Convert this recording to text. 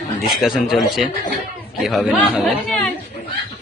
Discussion চলছে কি হবে না হবে।